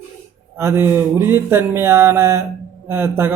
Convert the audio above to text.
அது உறுதித்தன்மையான.